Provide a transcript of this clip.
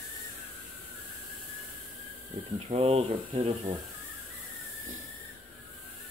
The controls are pitiful.